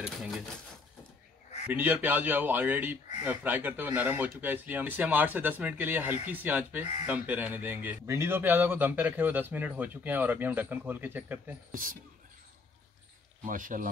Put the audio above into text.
रखेंगे। भिंडी और प्याज जो है वो ऑलरेडी फ्राई करते हुए नरम हो चुका है, इसलिए हम इसे 8 से 10 मिनट के लिए हल्की सी आंच पे दम पे रहने देंगे। भिंडी दो प्याजा को दम पे रखे हुए 10 मिनट हो चुके हैं और अभी हम ढक्कन खोल के चेक करते हैं। माशाल्लाह।